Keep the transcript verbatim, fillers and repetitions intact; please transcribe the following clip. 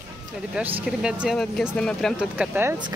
Лепешечки ребят делают, gözleme прям тут катаются.